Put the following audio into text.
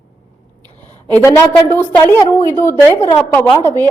ಇದನ್ನ ಕಂಡು ಸ್ಥಳೀಯರು ಇದು ದೇವರ ಪವಾಡವೇ.